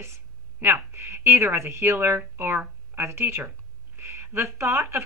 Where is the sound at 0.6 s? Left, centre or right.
Right.